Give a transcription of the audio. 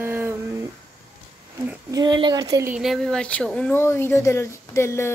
Giù nelle cartelline vi faccio un nuovo video del.